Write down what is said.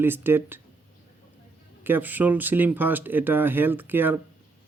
Listed. Capsule slim fast, এটা health care.